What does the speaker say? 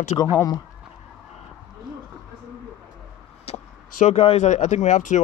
Have to go home. So guys, I think we have to.